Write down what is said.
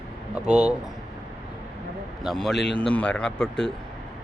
അപ്പോൾ നമ്മളിൽ നിന്നും മരണപ്പെട്ട്.